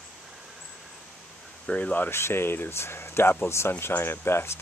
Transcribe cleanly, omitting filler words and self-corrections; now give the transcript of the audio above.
Very lot of shade. It's dappled sunshine at best.